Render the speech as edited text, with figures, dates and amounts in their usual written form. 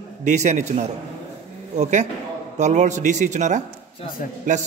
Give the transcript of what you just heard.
DC అని ఇచ్చినారు. Okay, 12 volts DC ఇచ్చినారా? Plus.